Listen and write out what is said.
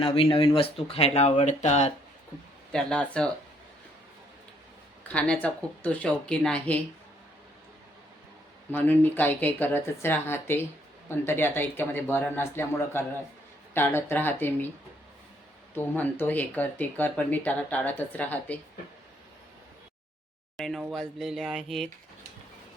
नवीन नवीन वस्तू खायला आवडतात खूप त्याला. असं खाण्याचा खूप तो शौकीन आहे, म्हणून मी काही काही करतच राहते. पण तरी आता इतक्यामध्ये बरं नसल्यामुळं टाळत राहते मी. तो म्हणतो हे कर, ते कर, पण मी त्याला टाळतच राहते. 9:30 वाजलेले आहेत.